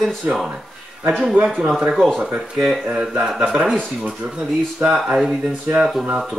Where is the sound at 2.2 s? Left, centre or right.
Centre.